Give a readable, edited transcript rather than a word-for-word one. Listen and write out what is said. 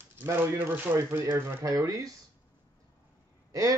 Metal Universe, sorry, for the Arizona Coyotes. And